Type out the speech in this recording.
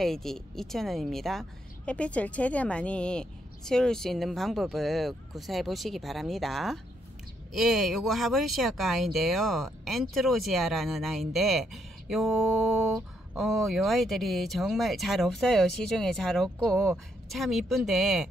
레이디 2,000원입니다. 햇빛을 최대한 많이 쐬울 수 있는 방법을 구사해 보시기 바랍니다. 예, 요거 하벌시아과 아이인데요. 엔트로지아라는 아이인데 요 아이들이 정말 잘 없어요. 시중에 잘 없고 참 이쁜데.